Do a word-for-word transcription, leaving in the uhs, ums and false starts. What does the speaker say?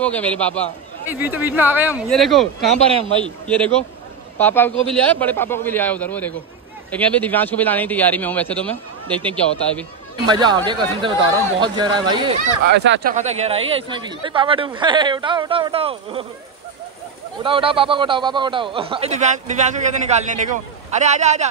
हो गए मेरे पापा। इस बीच बीच में आ गए हम। ये देखो कहाँ पर हैं हम भाई, ये देखो पापा को भी ले आए, बड़े पापा को भी ले आए उधर, वो देखो। लेकिन अभी दिव्यांश को भी लाने की तैयारी में हूँ वैसे तो मैं, देखते हैं क्या होता है अभी। मजा आ गया कसम से बता रहा हूँ, बहुत गहरा है भाई ये, ऐसा अच्छा खासा गहरा है इसमें भी। पापा डूब गए, उठाओ उठाओ उठाओ उठाओ उठाओ पापा को उठाओ, पापा को उठाओ। दिव्यांश दिव्यांश को कैसे निकालने देखो, अरे आजा आजा।